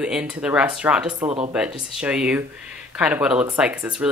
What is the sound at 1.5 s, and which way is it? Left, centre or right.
Speech, centre.